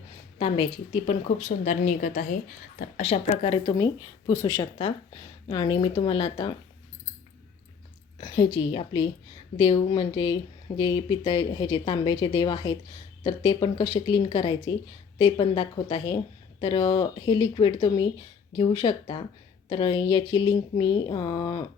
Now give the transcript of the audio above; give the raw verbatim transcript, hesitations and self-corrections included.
तांब्याची, ती पण खूप सुंदर निघत आहे. तर अशा प्रकारे तुम्ही पुसू शकता. आणि मी तुम्हाला आता ह्याची आपली देव म्हणजे जे पितळ हे जे तांब्याचे देव आहेत तर ते पण कसे क्लीन करायचे ते पण दाखवत आहे. तर हे लिक्विड तुम्ही घेऊ शकता. तर याची लिंक मी.